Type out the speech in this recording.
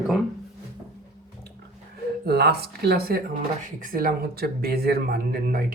Last ক্লাসে আমরা শিখছিলাম হচ্ছে বেজের মান নির্ণয়।